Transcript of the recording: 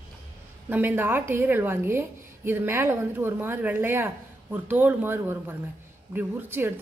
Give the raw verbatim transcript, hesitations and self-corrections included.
நம்ம இந்த ஆட்டு ஈரல் வாங்கி இது மேலே வந்துட்டு ஒரு மாதிரி வெள்ளையாக ஒரு தோல் மாதிரி வரும் பாருங்கள். இப்படி உரித்து எடுத்து.